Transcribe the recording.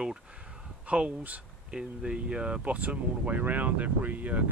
Holes in the bottom all the way around every